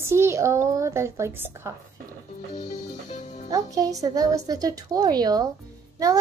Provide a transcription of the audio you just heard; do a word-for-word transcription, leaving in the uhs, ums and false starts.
C E O that likes coffee. Okay, so that was the tutorial. Now